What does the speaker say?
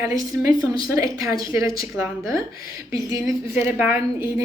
Yerleştirme sonuçları, ek tercihleri açıklandı. Bildiğiniz üzere ben yine